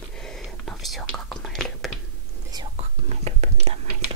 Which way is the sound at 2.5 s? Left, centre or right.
Right.